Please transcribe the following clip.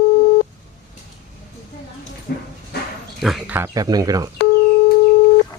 อ่ะ ถ่าแป๊บหนึ่งพี่น้อง